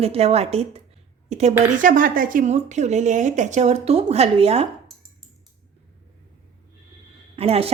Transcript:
घेतल्या वाटीत. इथे बरीच्या भाताची मूठ ठेवलेली आहे, त्याच्यावर तूप घालूया आणि अशा.